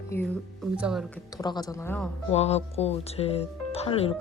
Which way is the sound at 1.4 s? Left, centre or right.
Centre.